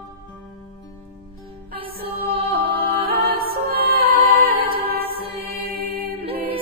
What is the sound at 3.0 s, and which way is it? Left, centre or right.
Music, right.